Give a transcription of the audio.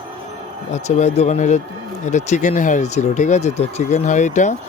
আচ্ছা ভাই দোকানের এটা চিকেনের হাঁড়ি ছিল, ঠিক আছে? তো চিকেন হাঁড়িটা।